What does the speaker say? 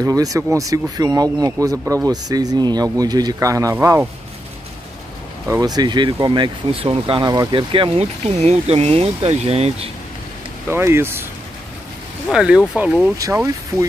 Vou ver se eu consigo filmar alguma coisa pra vocês em algum dia de carnaval, pra vocês verem como é que funciona o carnaval aqui. É porque é muito tumulto, é muita gente. Então é isso. Valeu, falou, tchau e fui.